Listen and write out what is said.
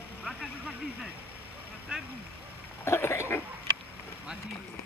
Bramkarz jest na gwizdek. Mati.